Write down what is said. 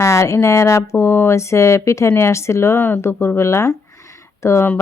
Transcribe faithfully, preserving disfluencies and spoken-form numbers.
আর ইনায়ার আব্বু হচ্ছে পিঠা নিয়ে আসছিল দুপুরবেলা। তো।